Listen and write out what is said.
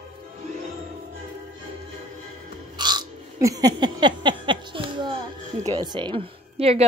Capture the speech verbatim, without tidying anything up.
Go see. You're good.